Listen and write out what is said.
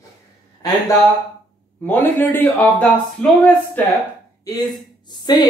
And the molecularity of the slowest step is same.